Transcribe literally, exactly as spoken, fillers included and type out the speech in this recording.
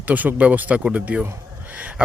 তোষক ব্যবস্থা করে দিও।